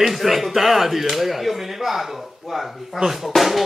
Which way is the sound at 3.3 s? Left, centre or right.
Centre.